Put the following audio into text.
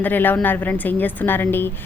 అందరూ ఎలా ఉన్నారు ఫ్రెండ్స్? ఏం చేస్తున్నారండి?